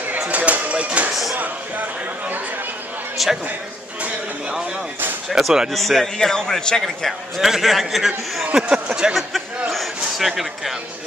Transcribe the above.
TKO for leg kicks. Check them. I mean, I don't know. Check That's what I just said. You got to open a checking account. Check them. Checking account.